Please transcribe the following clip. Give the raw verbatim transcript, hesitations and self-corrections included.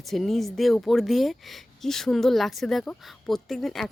নিচ দিয়ে উপর দিয়ে কি সুন্দর লাগছে দেখো। প্রত্যেকদিন এক।